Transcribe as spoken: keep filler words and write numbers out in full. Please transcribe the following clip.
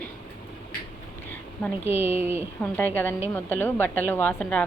మనకి ఉంటాయి కదండి ముద్దలు, బట్టలు వాసన రా.